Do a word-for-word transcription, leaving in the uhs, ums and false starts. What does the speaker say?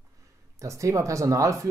Das Thema Personalführung.